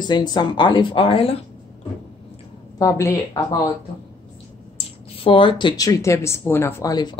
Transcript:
Using some olive oil, probably about 4 to 3 tablespoons of olive